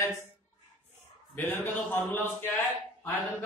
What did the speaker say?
बेलन का जो फार्मूला उसका क्या है, आयतन का।